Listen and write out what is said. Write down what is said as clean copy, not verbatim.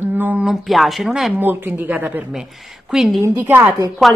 Non piace, non è molto indicata per me. Quindi indicate quali